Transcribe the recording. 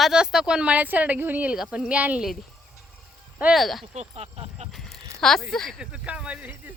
5 वाजता कोण मळ्यात शर्ट घेऊन येईल का? पण मी आणले ती, कळलं का? हस.